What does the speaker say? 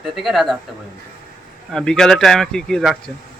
থেকে রাত 8টা পর্যন্ত। বিকালের টাইমে কী কী রাখছেন?